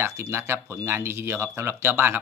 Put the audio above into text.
จาก 10 นัดครับผลงานดีทีเดียวครับสำหรับเจ้าบ้านครับ